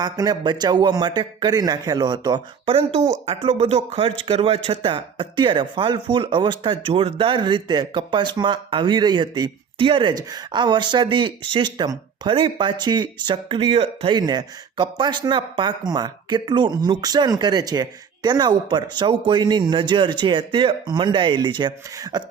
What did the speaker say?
પાકને બચાવવા માટે કરી નાખેલો હતો. પરંતુ આટલો બધો ખર્ચ કરવા છતાં અત્યારે ફાલફૂલ અવસ્થા જોરદાર રીતે કપાસમાં આવી રહી હતી, ત્યારે જ આ વરસાદી સિસ્ટમ ફરી પાછી સક્રિય થઈને કપાસના પાકમાં કેટલું નુકસાન કરે છે તેના ઉપર સૌ કોઈની નજર છે તે મંડાયેલી છે.